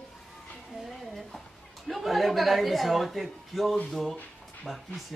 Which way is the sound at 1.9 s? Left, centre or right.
Centre.